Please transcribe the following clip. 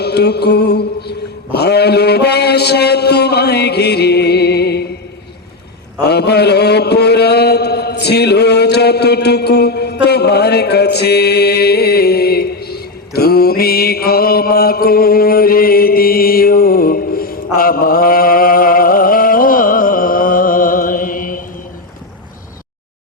টুকু ভালোবাসা তোমায় ঘিরে, আমার অপরাধ ছিল যতটুকু তোমার কাছে, তুমি ক্ষমা করে দিও আমায়।